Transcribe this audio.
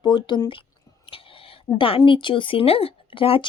పోతుంది. దాన్ని చూసిన రాజు.